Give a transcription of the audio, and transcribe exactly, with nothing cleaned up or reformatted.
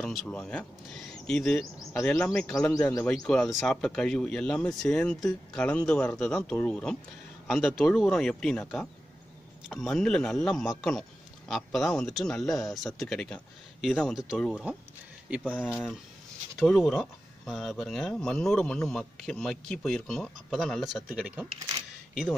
சொல்லுவாங்க. இது அது எல்லாமே கலந்து அந்த வைக்கோல், அது சாப்பிட்ட கழிவு எல்லாமே சேர்ந்து கலந்து வர்றது தான் தொழு உரம். அந்த தொழு உரம் எப்படின்னாக்கா மண்ணில் நல்லா மக்கணும், அப்போ தான் வந்துட்டு நல்ல சத்து கிடைக்கும். இதுதான் வந்து தொழு உரம். இப்போ தொழு உரம் பாருங்கள், மண்ணோடு மண் மக்கி மக்கி போயிருக்கணும், அப்போ தான் நல்ல சத்து கிடைக்கும். இது.